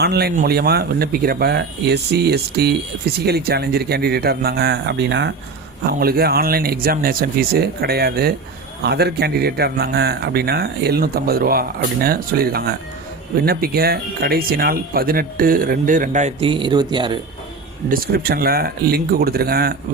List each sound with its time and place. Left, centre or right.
0.0 s speech: right; by 17.2 s centre
17.8 s speech: right